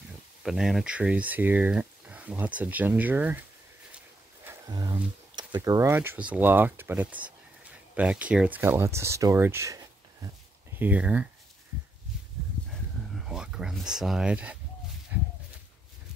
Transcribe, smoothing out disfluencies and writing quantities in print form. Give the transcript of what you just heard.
Banana trees here, lots of ginger. The garage was locked, but it's back here. It's got lots of storage here. Walk around the side.